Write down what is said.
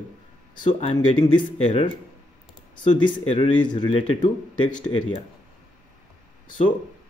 So I am getting this error. So this error is related to text area. So